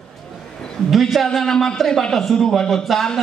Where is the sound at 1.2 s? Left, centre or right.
Centre.